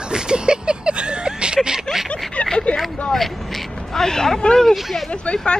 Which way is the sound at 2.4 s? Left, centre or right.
Left.